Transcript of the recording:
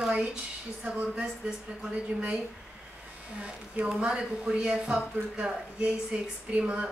Aici și să vorbesc despre colegii mei. E o mare bucurie faptul că ei se exprimă.